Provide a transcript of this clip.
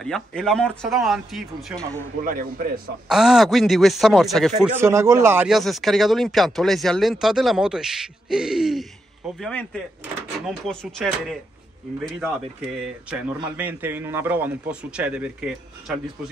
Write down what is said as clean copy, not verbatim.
E la morsa davanti funziona con l'aria compressa. Ah, quindi questa morsa che funziona con l'aria, se è scaricato l'impianto, lei si è allentata e la moto è scesa. Ovviamente non può succedere in verità perché, cioè, normalmente in una prova non può succedere perché c'è il dispositivo.